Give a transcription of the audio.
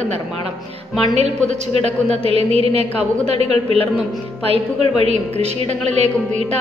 നിർമ്മാണം. മണ്ണിൽ പുതച്ചു കിടക്കുന്ന തെളിനീരിനെ കവുങ്ങുതടികൾ പിളർന്നും പൈപ്പുകൾ വഴിയും കൃഷിയിടങ്ങളിലേക്കും.